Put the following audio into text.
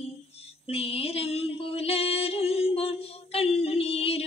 നേരം പുലരുമ്പോൾ കണ്ണീരു.